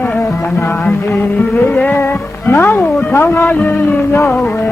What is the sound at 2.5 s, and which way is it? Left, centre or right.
Music, left.